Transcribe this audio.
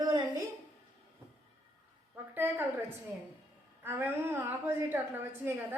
అండి ఒకటే కలర్ వచ్చినాయండి. అవేమో ఆపోజిట్ అట్లా వచ్చినాయి కదా.